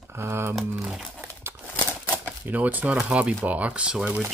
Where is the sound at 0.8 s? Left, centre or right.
Centre.